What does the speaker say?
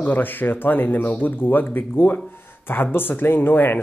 الشيطان اللي موجود جواك بالجوع، فهتبص تلاقي ان هو يعني.